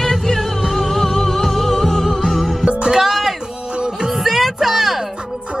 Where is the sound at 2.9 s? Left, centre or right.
Centre.